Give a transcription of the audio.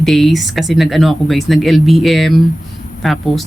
Days kasi nag-ano ako guys, nag-LBM, tapos.